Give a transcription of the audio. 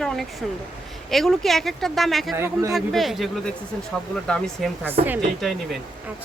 অনেক সুন্দর। এগুলো কি এক একটার দাম এক এক রকম থাকবে? যেগুলো দেখতেছেন সবগুলোর দামই সেম থাকবে, যেইটাই নেবেন।